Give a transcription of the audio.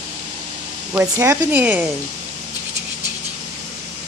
What's happening?